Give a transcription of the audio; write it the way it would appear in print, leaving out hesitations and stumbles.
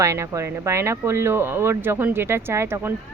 বায়না করে না। বায়না করলেও ওর যখন যেটা চায় তখন।